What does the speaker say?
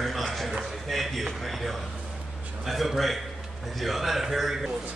Very much, everybody. Thank you. How you doing? I feel great. I do. I'm at a very, very